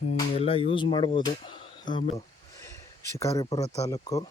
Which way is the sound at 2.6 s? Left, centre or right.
Centre.